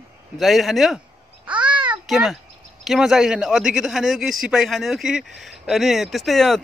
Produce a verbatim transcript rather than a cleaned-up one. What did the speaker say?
जागिर खाने हो? केमा केमा जागिर खाने? अधिकृत खाने हो कि सिपाही खाने हो कि अनि त्यस्तै।